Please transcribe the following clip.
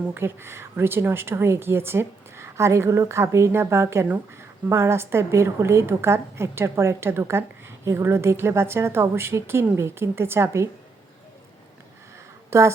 মুখের রুচি নষ্ট হয়ে গিয়েছে। আর এগুলো খাবেই না বা কেন, বা রাস্তায় বের হলেই দোকান, একটার পর একটা দোকান। এগুলো দেখলে বাচ্চারা তো অবশ্যই কিনবে, কিনতে চাবে। তো।